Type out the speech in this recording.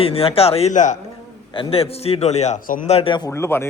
നിനക്കറിയില്ല എന്റെ FC ഡൊളിയാ, സ്വന്തമായിട്ട് ഞാൻ ഫുള്ള് പണി.